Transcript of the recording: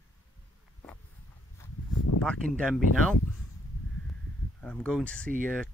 I'm back in Denbigh now. I'm going to see a